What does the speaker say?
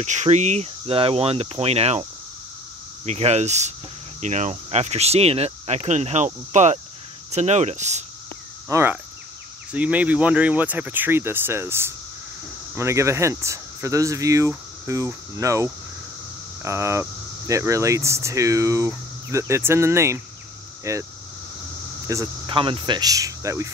A tree that I wanted to point out because, you know, after seeing it, I couldn't help but to notice. Alright, so you may be wondering what type of tree this is. I'm going to give a hint. For those of you who know, it relates to, it's in the name. It is a common fish that we